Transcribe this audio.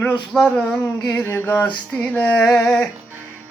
Rusların gir gastine.